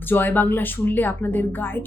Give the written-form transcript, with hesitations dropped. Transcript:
জয় বাংলা শুনলে আপনাদের গায়ে।